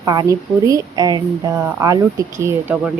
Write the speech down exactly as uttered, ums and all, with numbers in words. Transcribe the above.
Panipuri and ಆಲೂ ಟಿಕ್ಕಿ ತೊಗೊಂಡು.